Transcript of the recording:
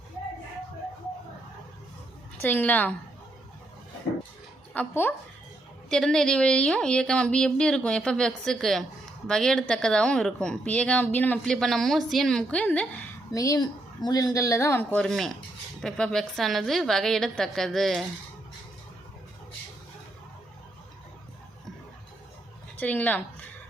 சரிங்களா? அப்போது திறந்த இடைவெளியும் ஏ கமா பி எப்படி இருக்கும்? எஃப்எஃப் எக்ஸுக்கு வகையிடத்தக்கதாகவும் இருக்கும். இப்போ ஏ கமா பி நம்ம அப்ளை பண்ணும்போது சேம் நமக்கு இந்த மிகை முழு எண்களில் தான் நமக்கு வருமே. இப்போ F of X ஆனது வகையிடத்தக்கது. சரிங்களா?